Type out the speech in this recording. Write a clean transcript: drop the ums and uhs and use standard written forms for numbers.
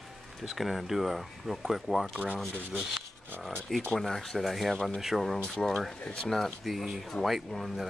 Just gonna do a real quick walk around of this Equinox that I have on the showroom floor. It's not the white one that